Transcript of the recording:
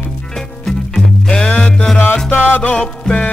He tratado.